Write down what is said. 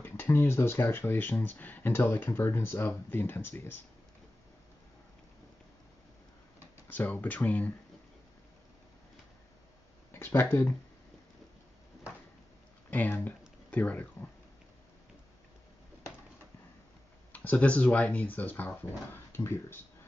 Continues those calculations until the convergence of the intensities. So between expected and theoretical. So this is why it needs those powerful computers.